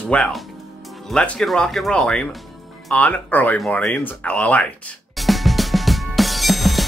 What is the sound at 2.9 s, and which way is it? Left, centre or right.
Speech, left.